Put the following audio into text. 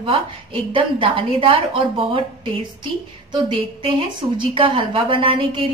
हलवा एकदम दानेदार और बहुत टेस्टी। तो देखते हैं सूजी का हलवा बनाने के।